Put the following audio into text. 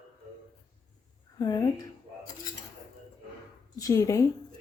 हळद, जिरे.